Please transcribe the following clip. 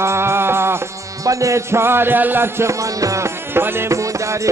बने छार लक्ष्मण बने मुंदरी।